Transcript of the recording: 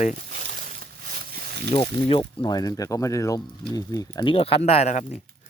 โยกนี่โยกหน่อยนึงแต่ก็ไม่ได้ล้มนี่อันนี้ก็คั้นได้นะครับนี่